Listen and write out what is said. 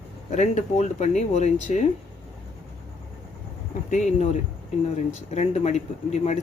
ரெண்டு ஃபோல்டு பண்ணி 1 இன்ச்சு, அப்படியே இன்னொரு இன்ச்சு, ரெண்டு மடிப்பு இப்படி.